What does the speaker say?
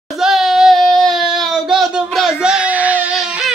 Gol do Brasil!